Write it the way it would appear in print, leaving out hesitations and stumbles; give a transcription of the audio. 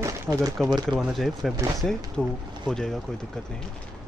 अगर कवर करवाना चाहे फैब्रिक से तो हो जाएगा, कोई दिक्कत नहीं है।